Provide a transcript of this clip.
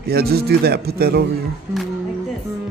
Yeah, just do that. Put that over your... Like this.